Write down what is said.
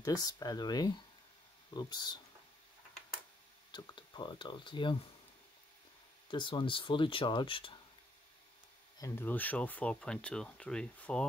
This battery, oops, took the part out here. This one is fully charged and will show 4.234.